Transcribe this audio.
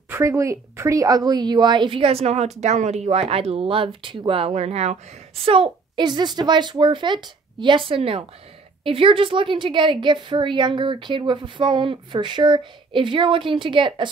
Pretty ugly UI. If you guys know how to download a UI, I'd love to learn how. So, is this device worth it? Yes and no. If you're just looking to get a gift for a younger kid with a phone, for sure. If you're looking to get a